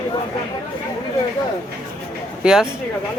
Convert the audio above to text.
পেঁয়াজ?